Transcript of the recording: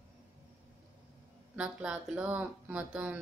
నా క్లాత్లో మొత్తం.